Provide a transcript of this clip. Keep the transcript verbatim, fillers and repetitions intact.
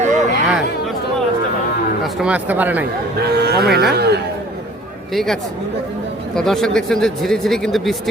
হ্যাঁ, কাস্টমার আসতে পারে নাই, কমে না। ঠিক আছে। তো দর্শক দেখছেন যে ঝিরি ঝিরি কিন্তু বৃষ্টি।